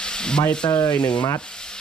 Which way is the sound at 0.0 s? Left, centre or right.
Left.